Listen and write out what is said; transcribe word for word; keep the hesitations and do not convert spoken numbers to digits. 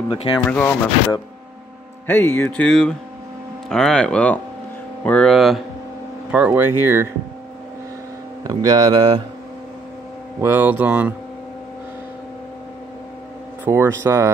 The camera's all messed up. Hey YouTube. All right, well, we're uh part way here. I've got uh welds on four sides.